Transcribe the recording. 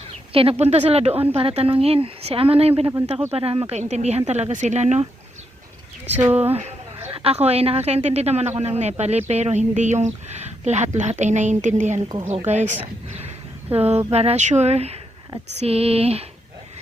Kaya nagpunta sila doon para tanungin. Si Ama na yung pinapunta ko para magkaintindihan talaga sila, no? So, ako ay nakakaintindi naman ako ng Nepali pero hindi yung lahat-lahat ay naiintindihan ko ho, guys. So, para sure at si